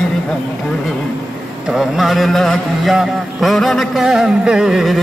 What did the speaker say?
বন্ধুরে, তোমার লাগিয়া কোরআন কান্দে।